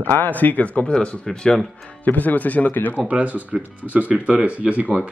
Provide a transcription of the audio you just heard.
Ah, sí, que compres la suscripción. Yo pensé que estás diciendo que yo comprara suscriptores. Y yo así como,